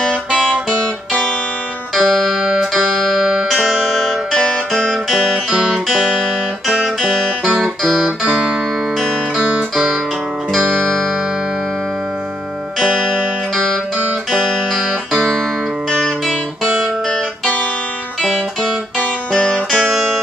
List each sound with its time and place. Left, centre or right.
0.7 s music: left
3.5 s music: centre
7.0 s music: centre
14.3 s music: centre
18.9 s music: left